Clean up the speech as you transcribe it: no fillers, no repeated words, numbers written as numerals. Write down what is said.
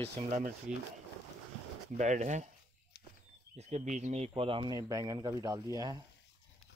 शिमला मिर्च की बेड है, इसके बीच में एक पौधा हमने बैंगन का भी डाल दिया है।